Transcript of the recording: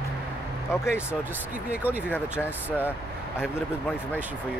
Okay, so just give me a call if you have a chance. I have a little bit more information for you.